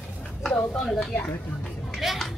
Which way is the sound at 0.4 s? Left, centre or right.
Centre.